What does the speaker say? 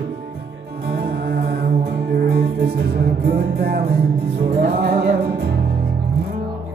I wonder if this is a good balance or a